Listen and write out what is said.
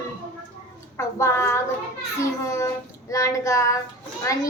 वाघ, सिंह, लांडगा आणि.